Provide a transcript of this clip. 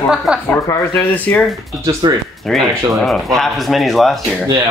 Four cars there this year? Just three. Three. Actually. Oh, half as many as last year. Yeah,